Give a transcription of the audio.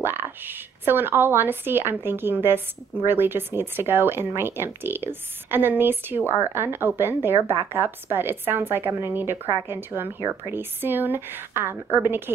Lash. So in all honesty, I'm thinking this really just needs to go in my empties. And then these two are unopened. They are backups, but it sounds like I'm going to need to crack into them here pretty soon. Urban Decay.